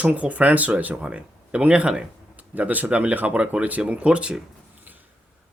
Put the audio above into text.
অসংখ্য ফ্রেন্ডস রয়েছে ওখানে এবং এখানে, যাদের সাথে আমি লেখাপড়া করেছি এবং করছি।